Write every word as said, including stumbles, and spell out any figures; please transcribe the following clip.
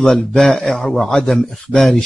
البائع وعدم إخبار.